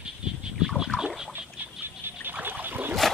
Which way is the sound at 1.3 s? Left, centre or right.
Right.